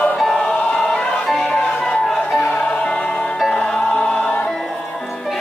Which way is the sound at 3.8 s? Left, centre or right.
Centre.